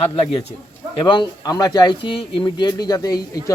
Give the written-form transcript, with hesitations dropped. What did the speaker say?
হাত লাগিয়েছে এবং আমরা চাইছি ইমিডিয়েটলি যাতে এই।